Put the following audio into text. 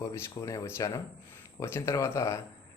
కోపించుకుని వచ్చాను. వచ్చిన తర్వాత.